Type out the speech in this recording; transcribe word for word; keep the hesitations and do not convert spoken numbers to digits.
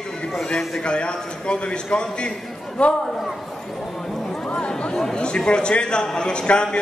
Qui presente Galeazzo secondo Visconti. Volo. Si proceda allo scambio.